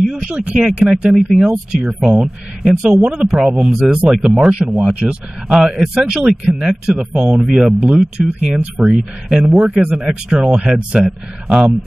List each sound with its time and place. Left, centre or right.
0.3 s a man's voice: right
0.6 s speech: centre
1.1 s speech: centre
3.0 s a man's voice: centre